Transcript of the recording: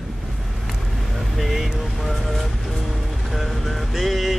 Amei uma arapuca na beira.